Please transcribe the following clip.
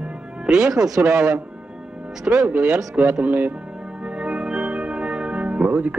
Приехал с Урала, строил Белоярскую атомную. Володя.